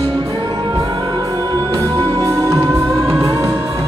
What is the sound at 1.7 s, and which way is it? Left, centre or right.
Music, right.